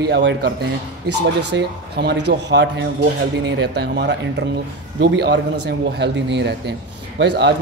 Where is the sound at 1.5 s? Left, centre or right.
Right.